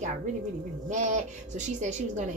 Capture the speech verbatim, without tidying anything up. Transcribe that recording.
Got really, really, really mad. So she said she was gonna